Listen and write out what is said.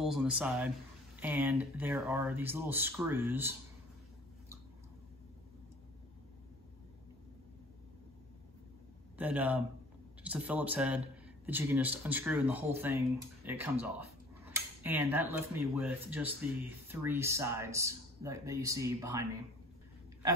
Holes on the side, and there are these little screws that just a Phillips head that you can just unscrew and the whole thing, it comes off. And that left me with just the three sides that you see behind me.